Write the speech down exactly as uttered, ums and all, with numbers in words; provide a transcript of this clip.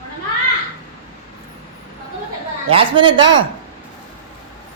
Yasmin దా.